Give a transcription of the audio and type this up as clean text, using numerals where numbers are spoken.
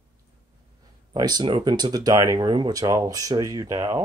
Nice and open to the dining room, which I'll show you now.